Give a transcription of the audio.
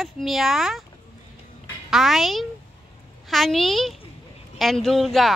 Mia, Ain, Hani, and Durga.